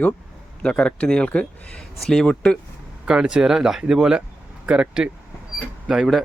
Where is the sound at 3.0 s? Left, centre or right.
Centre.